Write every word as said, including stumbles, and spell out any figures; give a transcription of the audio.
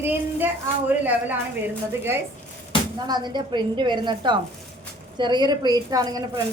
ഗ്രീനിന്റെ ആ ഒരു ലെവലാണ് വരുന്നത് ഗൈസ്. ഇതാണ് അതിന്റെ പ്രിന്റ് വരുന്നത് കേട്ടോ. ചെറിയൊരു പ്ലേറ്റാണ് ഇങ്ങനെ ഫ്രണ്ട്.